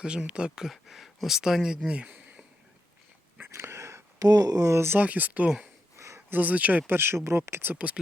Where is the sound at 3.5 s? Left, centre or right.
Right.